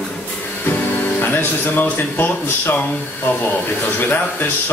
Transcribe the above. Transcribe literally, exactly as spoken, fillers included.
And this is the most important song of all, because without this song,